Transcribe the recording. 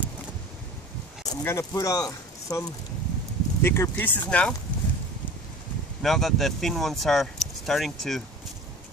I'm gonna put some thicker pieces now. Now that the thin ones are starting to